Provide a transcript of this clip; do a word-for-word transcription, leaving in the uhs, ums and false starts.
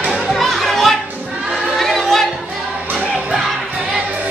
You're gonna what? You're gonna what?